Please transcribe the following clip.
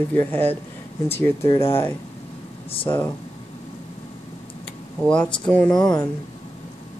Of your head into your third eye. So, a lot's going on.